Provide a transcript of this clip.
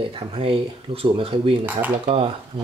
ทำให้ลูกสูบไม่ค่อยวิ่งนะครับ แล้วก็